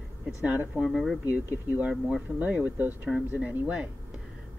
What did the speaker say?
It's not a form of rebuke if you are more familiar with those terms in any way.